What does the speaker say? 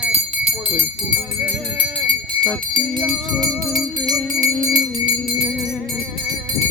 பொய் புகழேன், சத்தியம் சொல்கின்றேன்.